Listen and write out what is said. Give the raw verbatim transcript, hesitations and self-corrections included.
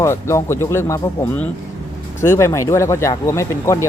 ลองกดยกเลิกมาเพราะผม ซื้อไปใหม่ด้วยแล้วก็อยากรวมให้เป็นก้อนเดียว